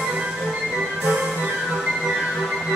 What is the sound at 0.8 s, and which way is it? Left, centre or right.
Music, centre.